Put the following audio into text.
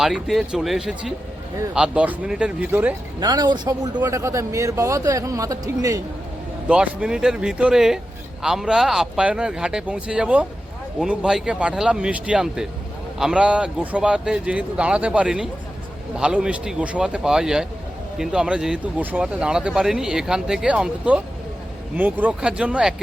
বাড়িতে চলে এসেছি আর 10 মিনিটের ভিতরে। না না, ওর সব উল্টো পাল্টা কথা, মেয়ের বাবা তো এখন মাথা ঠিক নেই। 10 মিনিটের ভিতরে আমরা আপ্যায়নের ঘাটে পৌঁছে যাব। অনুপ ভাইকে পাঠালাম মিষ্টি আনতে। আমরা গোসাবাতে যেহেতু দাঁড়াতে পারিনি, ভালো মিষ্টি গোসাবাতে পাওয়া যায়, কিন্তু আমরা যেহেতু গোসাবাতে দাঁড়াতে পারিনি, এখান থেকে অন্তত মুখ রক্ষার জন্য 1।